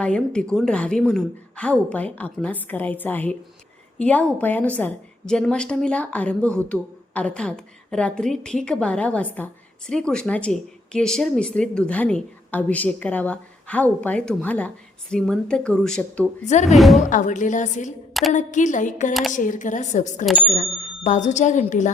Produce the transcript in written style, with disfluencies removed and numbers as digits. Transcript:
कायम टिकून राहावी म्हणून हा उपाय आपणास करायचा आहे. या उपायानुसार जन्माष्टमीला आरंभ होतो, अर्थात रात्री ठीक 12 वाजता श्रीकृष्णाचे केशर मिश्रित दुधाने अभिषेक करावा. हा उपाय तुम्हाला श्रीमंत करू शकतो. जर व्हिडिओ आवडलेला असेल तर नक्की लाईक करा, शेअर करा, सबस्क्राईब करा. बाजूच्या घंटीला.